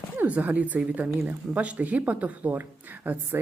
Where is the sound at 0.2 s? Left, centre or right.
Right.